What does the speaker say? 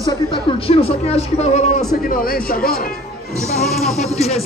Só quem tá curtindo, só quem acha que vai rolar uma sanguinolência agora, que vai rolar uma falta de respeito.